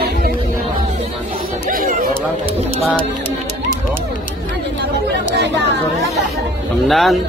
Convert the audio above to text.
Baru langkah cepat. Komandan.